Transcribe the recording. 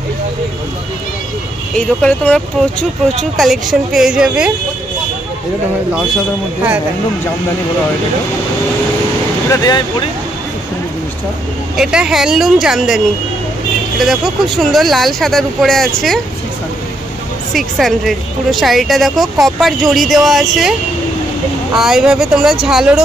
এই দোকানে তোমরা প্রচুর প্রচুর কালেকশন পেয়ে যাবে। এটা হয় লাল সাদার মধ্যে, হ্যাঁ। হ্যান্ডলুম জামদানি বলা হয় এটাকে। খুব সুন্দর জিনিসটা। এটা হ্যান্ডলুম জামদানি। এটা দেখো খুব সুন্দর লাল সাদার উপরে আছে। 600। 600। পুরো শাড়িটা দেখো কপার জড়ি দেওয়া আছে। আর এইভাবে তোমরা ঝালরও।